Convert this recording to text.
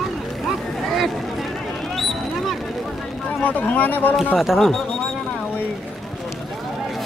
ᱯᱟᱛᱟ ᱵᱟᱝ?